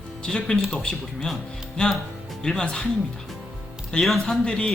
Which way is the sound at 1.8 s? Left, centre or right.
Left.